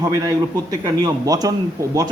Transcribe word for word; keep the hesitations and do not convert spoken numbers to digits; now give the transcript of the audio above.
হবে না, এগুলো প্রত্যেকটা নিয়ম। বচন বচন।